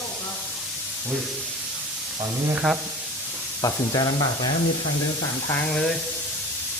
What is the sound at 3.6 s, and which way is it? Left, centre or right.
Speech, left.